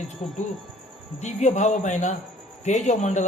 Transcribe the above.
ఎంచుకుంటూ దివ్యభావమైన తేజోమండల.